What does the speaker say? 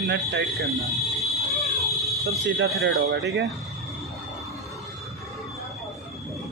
नट tight करना है, सब सीधा थ्रेड होगा, ठीक है।